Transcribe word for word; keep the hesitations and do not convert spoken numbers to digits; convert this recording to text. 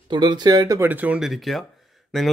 തുടർച്ചയായിട്ട് പഠിച്ചുകൊണ്ടിരിക്കുക. നിങ്ങൾ.